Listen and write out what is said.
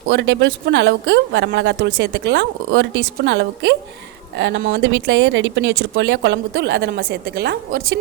1 table spoon அளவுக்கு வரமிளகாத்தூள் சேர்த்துக்கலாம். 1 teaspoon அளவுக்கு நம்ம வந்து வீட்டிலையே ரெடி பண்ணி வச்சுருப்போம் இல்லையா குழம்புத்தூள், அதை நம்ம சேர்த்துக்கலாம். ஒரு சின்ன